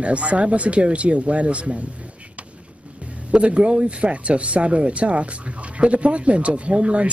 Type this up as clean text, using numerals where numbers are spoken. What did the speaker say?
As Cybersecurity Awareness Month. With the growing threat of cyber attacks, the Department of Homeland